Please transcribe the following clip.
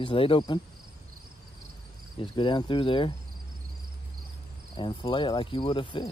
Just lay it open. Just go down through there and fillet it like you would a fish.